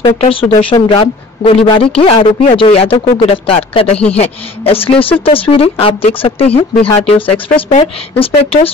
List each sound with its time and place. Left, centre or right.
0.0 s a woman's voice: left